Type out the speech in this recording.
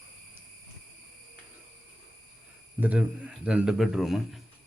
ഇതൊരു 2 ബെഡ്റൂം.